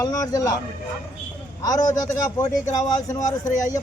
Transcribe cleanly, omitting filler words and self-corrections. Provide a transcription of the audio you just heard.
పల్నాడు జిల్లా. ఆరో జతగా పోటీకి రావాల్సిన వారు శ్రీ అయ్యప్ప.